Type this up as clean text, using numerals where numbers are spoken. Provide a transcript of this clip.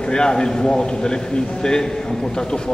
Creare il vuoto delle cripte hanno portato fuori.